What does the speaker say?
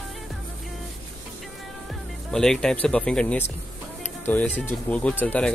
मतलब एक टाइप से बफिंग करनी है इसकी, तो ऐसे जो गोल गोल चलता रहेगा।